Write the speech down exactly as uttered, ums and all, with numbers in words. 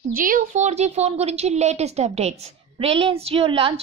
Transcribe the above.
Jio four G phone గురించి latest updates. Reliance Jio launch.